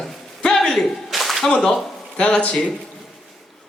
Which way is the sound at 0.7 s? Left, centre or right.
Centre.